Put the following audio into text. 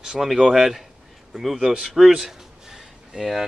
So let me go ahead, remove those screws, and